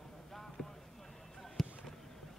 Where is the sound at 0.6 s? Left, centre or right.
Left.